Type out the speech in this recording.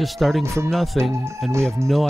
Starting from nothing, and we have no